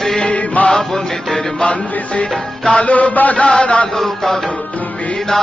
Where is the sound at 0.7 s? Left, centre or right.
Centre.